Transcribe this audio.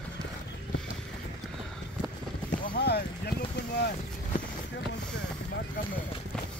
वहाँ येलो कौन है? क्या बोलते हैं, दिमाग कम है।